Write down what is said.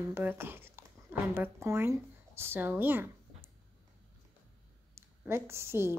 Brickcorn. So yeah, let's see.